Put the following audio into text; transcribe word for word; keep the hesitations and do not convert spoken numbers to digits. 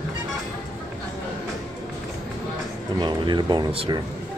Come on, we need a bonus here.